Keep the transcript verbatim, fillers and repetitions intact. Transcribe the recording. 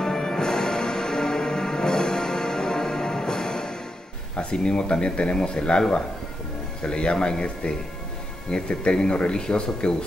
Asimismo también tenemos el alba, como se le llama en este, en este término religioso, que